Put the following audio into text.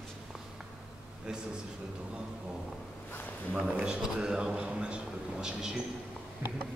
10 ספרי תורה, או למעלה יש עוד 4-5 בקומה שלישית.